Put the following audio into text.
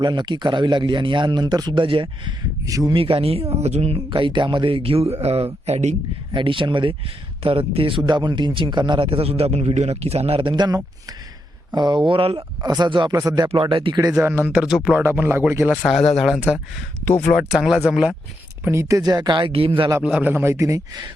आपल्याला नक्की करावी लागली. आणि यानंतरसुद्धा जे आहे ह्युमिक आणि अजून काही त्यामध्ये घेऊ ॲडिशनमध्ये, तर ते सुद्धा आपण ड्रिंचिंग करणार आहे, त्याचासुद्धा आपण व्हिडिओ नक्कीच आणणार आहे. तर मित्रांनो, ओव्हरऑल असा जो आपला सध्या प्लॉट आहे, तिकडे नंतर जो प्लॉट आपण लागवड केला 6000 झाडांचा, तो प्लॉट चांगला जमला. पण इथे ज्या काय गेम झाला आपला आपल्याला माहिती नाही.